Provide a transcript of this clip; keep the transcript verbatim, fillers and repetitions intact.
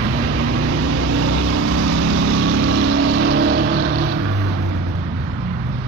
(no speech)